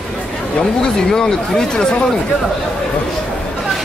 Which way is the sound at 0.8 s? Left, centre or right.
Centre.